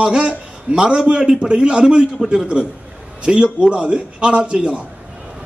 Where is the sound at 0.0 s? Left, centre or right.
Right.